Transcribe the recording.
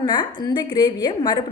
இந்த கிரேவியை மறுபடியும்.